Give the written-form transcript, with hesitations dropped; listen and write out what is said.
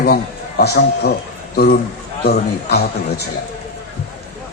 এবং অসংখ্য তরুণ তরুণী আহত হয়েছিলেন।